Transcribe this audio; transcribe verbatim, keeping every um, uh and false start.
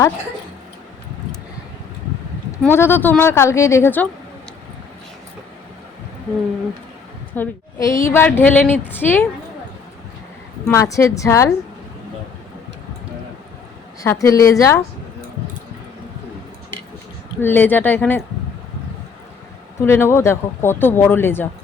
মোচা তো তোমরা কালকেই দেখেছো। হুম, এইবার ঢেলে নিচ্ছি মাছের ঝাল, সাথে লেজা। লেজাটা এখানে তুলে নেবো। দেখো কত বড় লেজা।